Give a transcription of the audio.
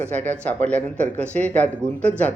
कचाट्यात सापडल्यानंतर कसे त्यात गुंतत जातो.